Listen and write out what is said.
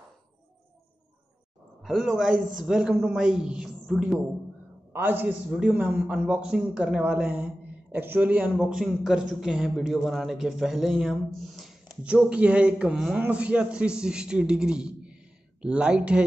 Hello guys, welcome to my video. आज के इस वीडियो में हम अनबॉक्सिंग करने वाले हैं। एक्चुअली अनबॉक्सिंग कर चुके हैं वीडियो बनाने के पहले ही हम, जो कि है एक mafia 360 degree light है।